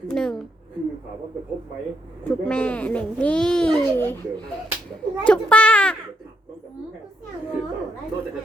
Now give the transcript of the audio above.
หนึ่ง คือถามว่ากระทบไหม ชุบแม่หนึ่งที่ ชุบป้า นอกจาก นอกจากจะ